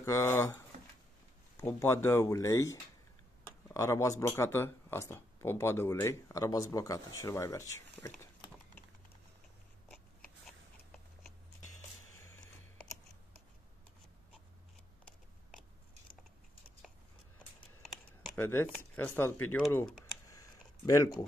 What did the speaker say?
Că pompa de ulei a rămas blocată, asta, pompa de ulei a rămas blocată și nu mai merge. Uite. Vedeți? Ăsta, pinionul, belcul.